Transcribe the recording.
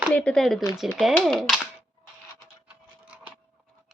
Plate தான் எடுத்து வச்சுருக்கேன்.